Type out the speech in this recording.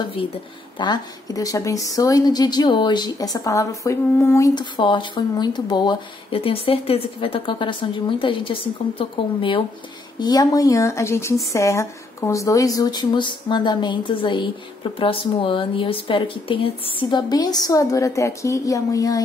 Vida, tá? Que Deus te abençoe no dia de hoje. Essa palavra foi muito forte, foi muito boa. Eu tenho certeza que vai tocar o coração de muita gente, assim como tocou o meu. E amanhã a gente encerra com os dois últimos mandamentos aí pro próximo ano. E eu espero que tenha sido abençoador até aqui e amanhã.